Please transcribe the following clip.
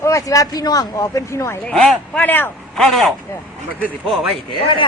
โอ้ย สิว่าพี่น้องออกเป็นพี่น้อยเลย ฮะ พอแล้ว พอแล้ว เออ มันคือสิพอไวแท้ พอแล้ว